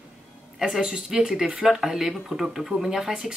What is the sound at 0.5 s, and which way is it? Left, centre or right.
Speech, centre.